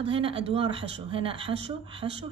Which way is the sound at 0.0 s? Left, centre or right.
Centre.